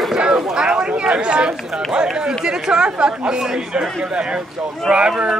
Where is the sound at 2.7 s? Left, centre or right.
Centre.